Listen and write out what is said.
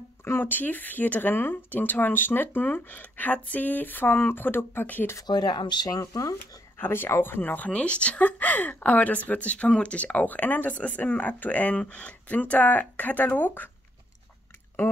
Motiv hier drin, den tollen Schnitten, hat sie vom Produktpaket Freude am Schenken. Habe ich auch noch nicht, aber das wird sich vermutlich auch ändern. Das ist im aktuellen Winterkatalog.